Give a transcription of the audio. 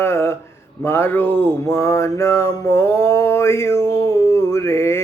મારું મન મોહ્યું રે.